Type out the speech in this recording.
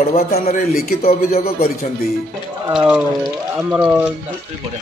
ବଡ଼ମ୍ବା ଥାନାରେ ଲିଖିତ ଅଭିଯୋଗ କରିଛନ୍ତି। ଆଉ ଆମର।